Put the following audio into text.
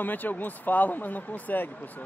Realmente alguns falam, mas não conseguem, pessoal.